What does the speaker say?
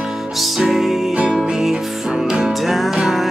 Save me from dying.